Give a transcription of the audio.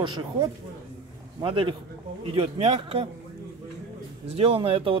Хороший ход. Модель идет мягко. Сделано это вот.